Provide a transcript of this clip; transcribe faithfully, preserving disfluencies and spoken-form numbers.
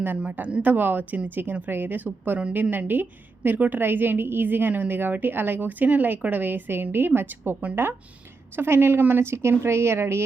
అనమాట. అంత బాగా వచ్చింది చికెన్ ఫ్రై అయితే, సూపర్ ఉండిందండి. మీరు కూడా ట్రై చేయండి, ఈజీగానే ఉంది కాబట్టి. అలాగే ఒక చిన్న లైక్ కూడా వేసేయండి మర్చిపోకుండా. సో ఫైనల్గా మన chicken fry ready.